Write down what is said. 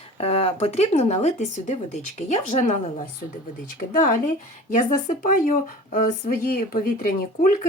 Потрібно налити сюди водички. Я вже налила сюди водички. Далі я засипаю свої повітряні кульки.